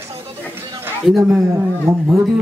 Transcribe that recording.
Inamé ngom médi.